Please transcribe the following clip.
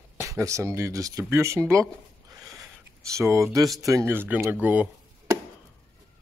SMD distribution block. So this thing is gonna go.